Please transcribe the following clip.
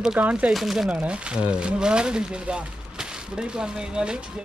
ഇപ്പോൾ കാണിച്ച ഐറ്റംസ് തന്നെയാണ്. ഇനി വേറെ ഡിസൈൻ ഇതാ ഇവിടേക്ക് വന്നു കഴിഞ്ഞാൽ.